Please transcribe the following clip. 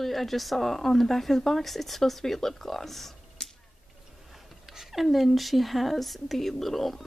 I just saw on the back of the box, it's supposed to be a lip gloss. And then she has the little